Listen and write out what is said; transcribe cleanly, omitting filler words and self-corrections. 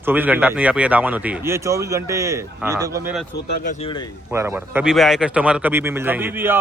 24 घंटा अपनी यहाँ पे ये दावन होती है. ये 24 घंटे है. ये देखो, मेरा सोता का शेड है. बराबर, कभी भी आए कस्टमर, कभी भी मिल जाएंगे. कभी भी.